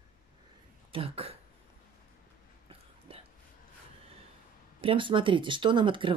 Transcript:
Так. Прям смотрите, что нам открывает.